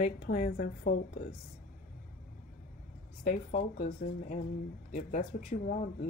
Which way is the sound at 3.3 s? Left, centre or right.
Left.